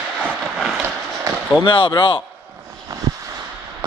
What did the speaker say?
Sånn, ja. Bra.